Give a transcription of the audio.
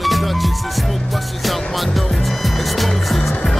Dutchess and smoke rushes out my nose, exposes.